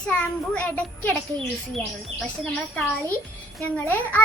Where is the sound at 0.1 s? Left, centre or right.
Centre.